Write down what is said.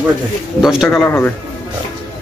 10টা কালার হবে।